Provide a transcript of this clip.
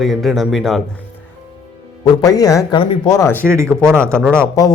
என்று நம்பினால். ஒரு பையன் கிளம்பி போகிறான், ஷீரடிக்கு போகிறான். தன்னோட அப்பாவை.